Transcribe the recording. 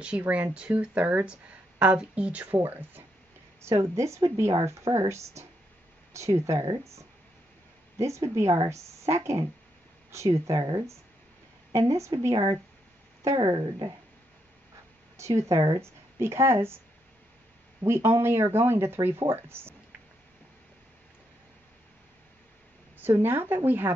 She ran 2/3 of each fourth. So this would be our first 2/3. This would be our second 2/3. And this would be our third 2/3 because we only are going to 3/4. So now that we have